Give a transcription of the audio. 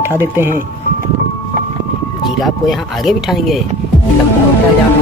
बिठा देते हैं। जिराफ को यहाँ आगे बिठाएंगे, लंबा होता है।